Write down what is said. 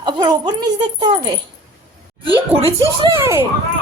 আবার ওপর নিচ দেখতে হবে। কি করেছিস রে?